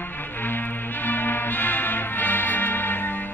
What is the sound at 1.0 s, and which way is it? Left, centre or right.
Music, left.